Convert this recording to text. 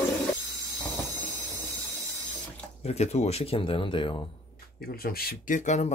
이렇게 두고 식히면 되는데요. 이걸 좀 쉽게 까는